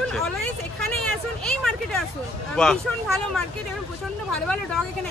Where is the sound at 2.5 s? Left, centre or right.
Centre.